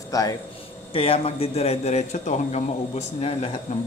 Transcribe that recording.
Type. Kaya magdidire-diretso to hanggang maubos niya lahat ng